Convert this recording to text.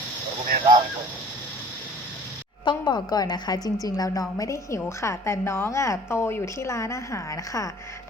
ต้องบอกก่อนนะคะ จริงๆแล้วน้องไม่ได้หิวค่ะ แต่น้องอ่ะโตอยู่ที่ร้านอาหารค่ะ